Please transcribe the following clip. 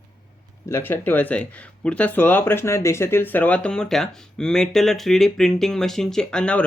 लक्षात ठेवायचं आहे. पुढचा 16वा प्रश्न आहे, देशातील सर्वात मोठ्या metal 3D printing मशीनचे अनावरण.